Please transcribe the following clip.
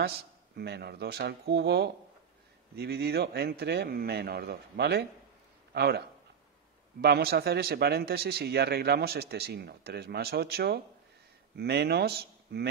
Menos 2 al cubo dividido entre menos 2, ¿vale? Ahora, vamos a hacer ese paréntesis y ya arreglamos este signo. 3 más 8 menos